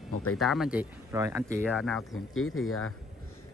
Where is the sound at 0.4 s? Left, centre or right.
Centre.